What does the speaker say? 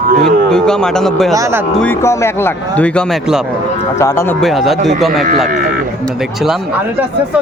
দুই কম 98,000। না না, দুই কম 1 লাখ। দুই কম 1 লাখ। আচ্ছা, 98,000, দুই কম 1 লাখ। আমরা দেখছিলাম। আর এটা।